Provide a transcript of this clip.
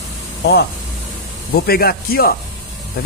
Ó, vou pegar aqui, ó. Tá